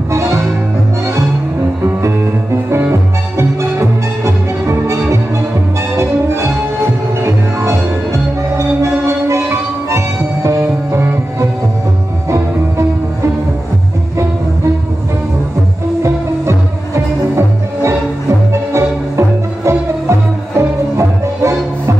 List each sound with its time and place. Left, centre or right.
0.1 s music: right
4.2 s music: right
8.5 s music: right
10.9 s music: right
16.0 s music: right
18.5 s music: right